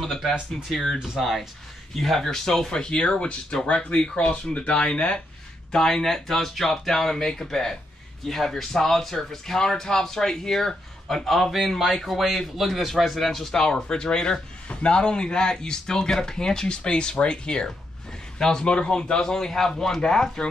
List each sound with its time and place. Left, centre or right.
0.0 s speech: centre
0.9 s speech: centre
2.0 s speech: centre
13.7 s speech: left